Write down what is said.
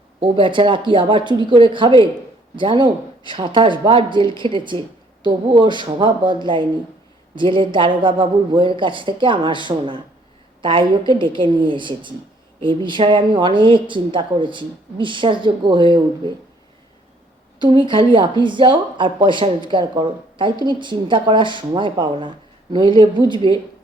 ও বেচারা কি আবার চুরি করে খাবে? জানো, 27 বার জেল খেটেছে, তবু ওর স্বভাব বদলায়নি। জেলের দারোগা বাবুর বউয়ের কাছ থেকে আমার শোনা, তাই ওকে ডেকে নিয়ে এসেছি। এ বিষয়ে আমি অনেক চিন্তা করেছি, বিশ্বাসযোগ্য হয়ে উঠবে। তুমি খালি অফিস যাও আর পয়সা রোজগার করো, তাই তুমি চিন্তা করার সময় পাও না, নইলে বুঝবে।